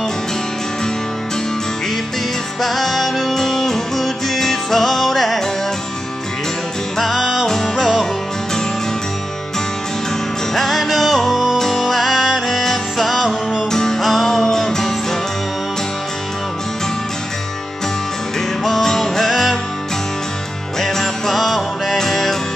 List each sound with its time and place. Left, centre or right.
2.6 s music: centre
7.0 s music: centre
7.4 s music: centre
10.5 s music: centre
13.7 s music: centre
18.6 s music: centre
20.8 s music: centre